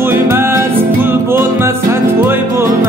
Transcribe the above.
To'ymas, pul bo'lmasa to'y bo'lmas.